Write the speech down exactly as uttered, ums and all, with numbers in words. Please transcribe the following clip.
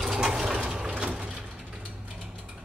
(no speech)